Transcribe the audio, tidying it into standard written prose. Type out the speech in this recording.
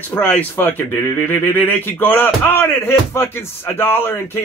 Price fucking keep going up. Oh, and it hit fucking $1 and came.